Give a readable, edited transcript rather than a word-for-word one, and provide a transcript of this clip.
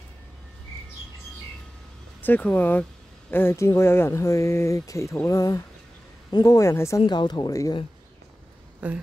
即係佢話見過有人去祈禱啦，咁嗰個人係新教徒嚟嘅。